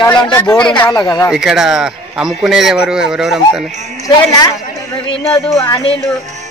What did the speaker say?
అంటే బోర్డు ఉండాలి కదా. ఇక్కడ అమ్ముకునేది ఎవరు, ఎవరెవరు అమ్ముతారు? వినోదు, అనిలు.